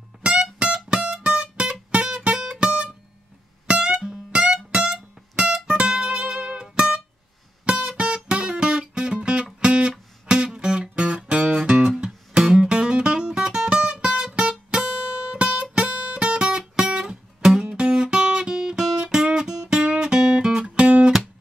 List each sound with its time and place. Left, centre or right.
0.2 s music: centre
15.3 s guitar: right